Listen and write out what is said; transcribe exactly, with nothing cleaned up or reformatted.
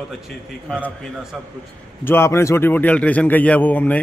बहुत अच्छी थी, खाना पीना सब कुछ। जो आपने छोटी मोटी अल्ट्रेशन की है वो हमने।